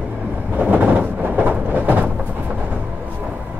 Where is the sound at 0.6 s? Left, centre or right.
Right.